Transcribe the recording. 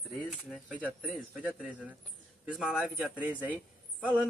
13, né? Foi dia 13? Foi dia 13, né? Fiz uma live dia 13 aí, falando.